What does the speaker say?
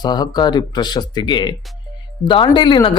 ಸಹಕಾರಿ ಪ್ರಶಸ್ತಿಗೆ ದಾಂಡೇಲಿ ನಗರ.